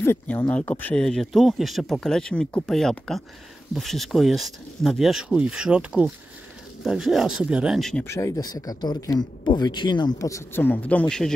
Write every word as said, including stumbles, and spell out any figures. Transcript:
Wytnie, ona tylko przejedzie tu, jeszcze pokaleczy mi kupę jabłka, bo wszystko jest na wierzchu i w środku. Także ja sobie ręcznie przejdę sekatorkiem, powycinam, po co, co mam w domu siedzieć.